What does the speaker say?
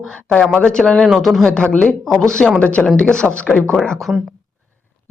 তাই আমাদের চ্যানেলে নতুন হয়ে থাকলে অবশ্যই আমাদের চ্যানেলটিকে সাবস্ক্রাইব করে রাখুন।